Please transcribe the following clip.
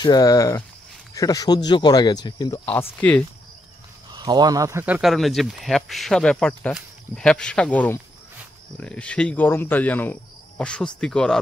সেটা সহ্য করা গেছে, কিন্তু আজকে হাওয়া না থাকার কারণে যে ভ্যাপসা ব্যাপারটা, ভ্যাপসা গরম, মানে সেই গরমটা যেন অস্বস্তিকর।